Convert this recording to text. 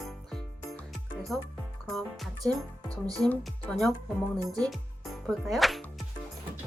그래서 그럼 아침, 점심, 저녁 뭐 먹는지 볼까요?